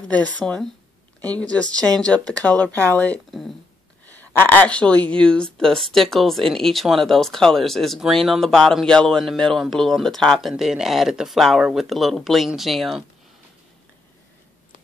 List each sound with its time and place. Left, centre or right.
0.1 s speech: centre
3.3 s a sound: centre
4.0 s speech: left; by 10.5 s centre
10.5 s speech: centre